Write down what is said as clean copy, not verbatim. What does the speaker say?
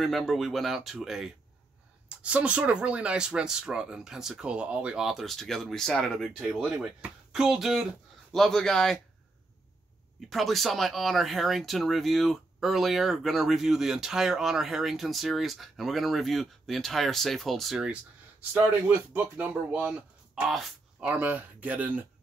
Remember, we went out to some sort of really nice restaurant in Pensacola, all the authors together, and we sat at a big table. Anyway, cool dude, love the guy. You probably saw my Honor Harrington review earlier. We're going to review the entire Honor Harrington series, and we're going to review the entire Safehold series, starting with book number 1, Off Armageddon.